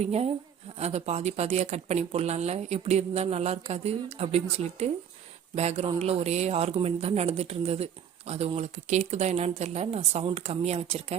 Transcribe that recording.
அதை பாதி பாதியாக கட் பண்ணி போடலாம்ல, எப்படி இருந்தால் நல்லா இருக்காது அப்படின்னு சொல்லிட்டு பேக்ரவுண்டில் ஒரே ஆர்குமெண்ட் தான் நடந்துட்டு இருந்தது. அது உங்களுக்கு கேட்குதா என்னன்னு தெரில, நான் சவுண்ட் கம்மியாக வச்சுருக்கேன்.